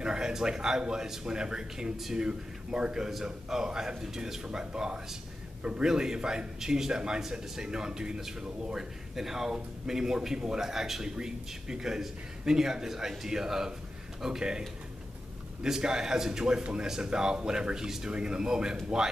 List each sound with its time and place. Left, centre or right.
0.0 s a man's voice: centre
15.6 s a man's voice: centre